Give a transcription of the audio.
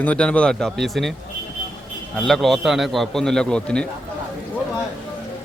250 കേട്ടോ പീസിന്. നല്ല ക്ലോത്താണ്, കുഴപ്പമൊന്നുമില്ല ക്ലോത്തിന്.